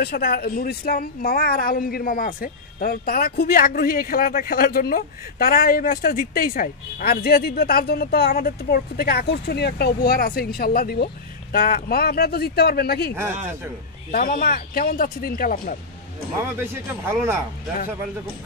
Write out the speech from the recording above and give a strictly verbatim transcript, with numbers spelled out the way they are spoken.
সাথে নুর ইসলাম মামা আর আলমগীর মামা আছে, তারা খুবই আগ্রহী এই খেলাটা খেলার জন্য। তারা এই ম্যাচটা জিততেই চায়, আর যে জিতবে তার জন্য তো আমাদের তো পক্ষ থেকে আকর্ষণীয় একটা উপহার আছে, ইনশাল্লাহ দিব। তা মামা আপনারা তো জিততে পারবেন নাকি? হ্যাঁ। তা মামা কেমন যাচ্ছে দিনকাল আপনার? মামা বেশি একটা ভালো না, ব্যবসা বাণিজ্য খুব।